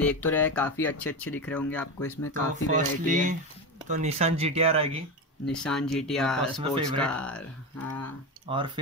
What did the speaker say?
देख तो रहे, काफ़ी अच्छे अच्छे दिख रहे होंगे आपको इसमें, तो काफ़ी वैरायटी है। तो निसान GTR आएगी, निसान GTR sports car, हाँ। और फिर।